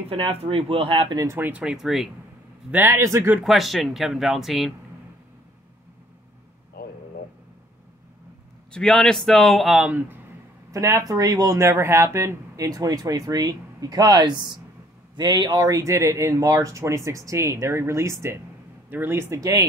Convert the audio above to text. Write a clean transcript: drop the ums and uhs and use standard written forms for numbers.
FNAF 3 will happen in 2023? That is a good question, Kevin Valentine. I don't even know. To be honest, though, FNAF 3 will never happen in 2023 because they already did it in March 2016. They already released it. They released the game.